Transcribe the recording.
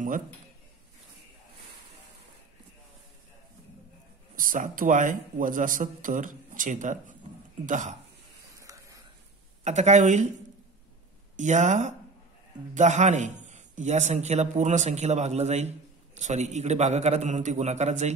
किंमत 7y वजा 70 छेदात 10. आता काय होईल, या 10ने या संख्येला पूर्ण संख्येला भागलं जाईल, सॉरी इकडे भागाकारात म्हणून ते गुणाकारात जाईल.